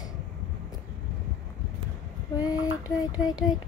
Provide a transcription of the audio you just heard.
Wait, wait, wait, wait.